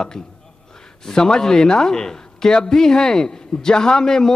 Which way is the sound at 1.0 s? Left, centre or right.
Left.